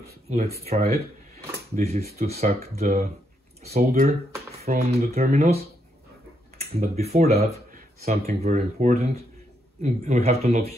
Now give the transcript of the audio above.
Let's try it. This is to suck the solder from the terminals. But before that, something very important. We have to not